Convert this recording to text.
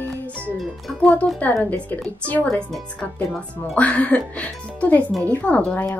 です。箱は取ってあるんですけど、一応ですね、使ってます、もう。ずっとですね、リファのドライヤー。